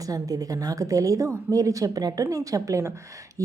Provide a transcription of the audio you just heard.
అంత ఇదిగా నాకు తెలీదు, మీరు చెప్పినట్టు నేను చెప్పలేను.